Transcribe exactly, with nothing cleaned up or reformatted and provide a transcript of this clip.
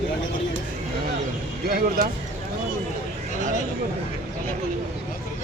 കൊടുത്താ.